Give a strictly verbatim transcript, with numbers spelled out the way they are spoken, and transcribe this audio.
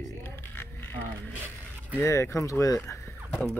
Um, Yeah, it comes with a,